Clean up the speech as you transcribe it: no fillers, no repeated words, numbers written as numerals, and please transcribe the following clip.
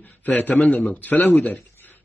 فيتمنى الموت، فله ذلك.